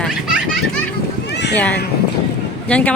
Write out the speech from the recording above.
Yan. Diyan ka.